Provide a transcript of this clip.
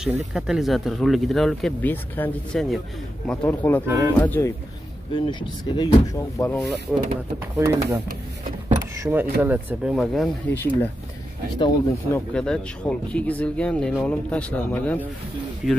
Katalizator, rul gidravlika, без konditsioner. Motor holatlari ham ajoyib. 13 diskaga yumshoq balonlar o'rnatib qo'yilgan. Шумоизоляция bo'lmagan eshiklar. Ikkita oldin knopkada чехол kiygizilgan, linoleum tashlanmagan.